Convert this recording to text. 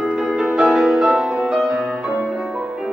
(no speech)